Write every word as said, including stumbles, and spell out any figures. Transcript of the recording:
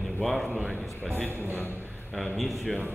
Важную и спасительную миссию.